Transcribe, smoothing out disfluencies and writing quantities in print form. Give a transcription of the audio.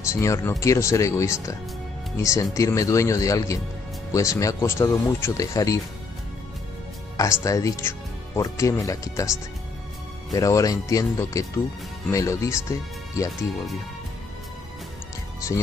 Señor, no quiero ser egoísta, ni sentirme dueño de alguien, pues me ha costado mucho dejar ir. Hasta he dicho, ¿por qué me la quitaste? Pero ahora entiendo que tú me lo diste y a ti volvió. Señor,